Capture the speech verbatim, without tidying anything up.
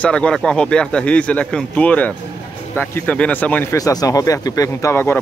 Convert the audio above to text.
Agora com a Roberta Reis, ela é cantora, está aqui também nessa manifestação. Roberta, eu perguntava agora